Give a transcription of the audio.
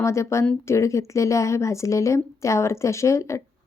पण तीळ घेतलेले आहे भाजलेले, त्यावरती असे.